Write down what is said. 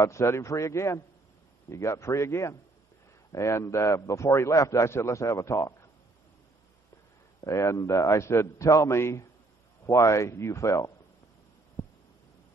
Set him free again. He got free again. And before he left, I said, let's have a talk. And I said, tell me why you fell.